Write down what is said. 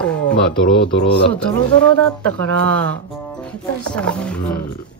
まあ、ドロドロだった。そう、ドロドロだったから、下手したら本当。